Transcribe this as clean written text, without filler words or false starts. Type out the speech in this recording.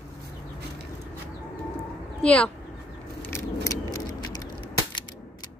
Yeah.